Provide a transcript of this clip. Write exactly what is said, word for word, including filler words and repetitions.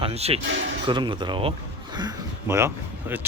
한식 그런 거더라고. 뭐야?